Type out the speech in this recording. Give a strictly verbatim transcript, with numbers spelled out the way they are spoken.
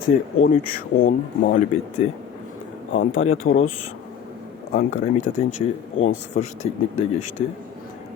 on üç on mağlup etti. Antalya Toros Ankara Mithat Enç'i on sıfır teknikle geçti.